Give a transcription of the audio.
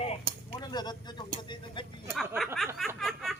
ม้วนนั้นเหลือจะจงจะตีจะเพชรดี